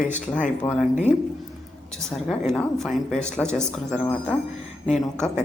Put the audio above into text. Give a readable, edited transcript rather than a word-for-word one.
పేస్ట్లా అయిపోవాలండి. చూసారుగా, ఇలా ఫైన్ పేస్ట్లా చేసుకున్న తర్వాత నేను ఒక